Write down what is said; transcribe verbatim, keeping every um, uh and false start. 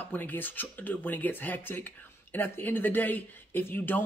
When it gets when it gets hectic. And at the end of the day, if you don't